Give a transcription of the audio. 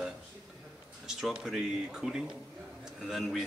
A strawberry coulis, and then we